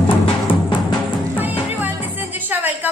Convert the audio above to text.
Hi everyone, this is Anjusha. Welcome.